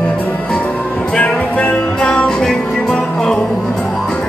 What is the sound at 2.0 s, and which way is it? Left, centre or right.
Music, centre.